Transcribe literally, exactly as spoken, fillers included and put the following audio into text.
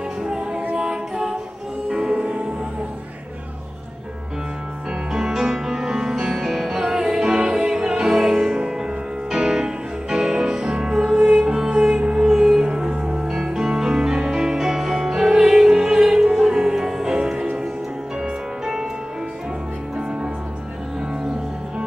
Like a fool.